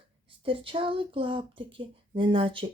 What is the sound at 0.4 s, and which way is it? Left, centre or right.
Speech, right.